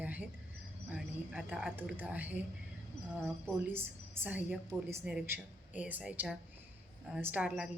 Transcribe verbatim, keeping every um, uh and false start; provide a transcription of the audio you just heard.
आहेत आणि आता आतुरता आहे पोलीस सहाय्यक पोलीस निरीक्षक ए एस आयच्या स्टार लागले.